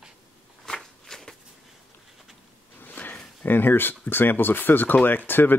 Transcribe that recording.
And here's examples of physical activity.